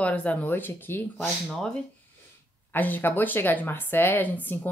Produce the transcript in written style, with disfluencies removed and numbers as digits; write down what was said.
Horas da noite aqui, quase 9. A gente acabou de chegar de Marseille, a gente se encontrou.